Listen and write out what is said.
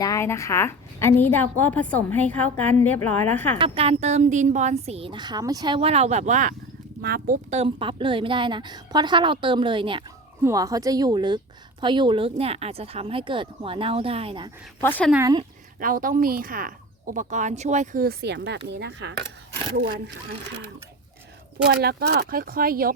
ได้นะคะ อันนี้ดาวก็ผสมให้เข้ากันเรียบร้อยแล้วค่ะกับการเติมดินบอนสีนะคะ ไม่ใช่ว่าเราแบบว่ามาปุ๊บเติมปั๊บเลยไม่ได้นะ เพราะถ้าเราเติมเลยเนี่ย หัวเขาจะอยู่ลึก พออยู่ลึกเนี่ยอาจจะทำให้เกิดหัวเน่าได้นะ เพราะฉะนั้นเราต้องมีค่ะ อุปกรณ์ช่วยคือเสียมแบบนี้นะคะพรวนค่ะข้างๆพรวนแล้วก็ค่อยๆยก